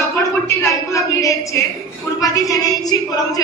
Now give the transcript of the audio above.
ఒక్కడు పుట్టి లైకుల మీడేర్చే కురుపతి జనయించి కులము.